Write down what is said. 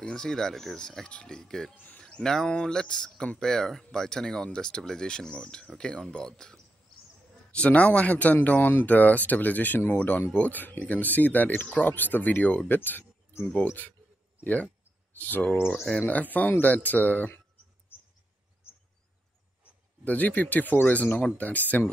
You can see that it is actually good. Now let's compare by turning on the stabilization mode, okay, on both. So now I have turned on the stabilization mode on both. You can see that it crops the video a bit on both. Yeah. So, and I found that the G54 is not that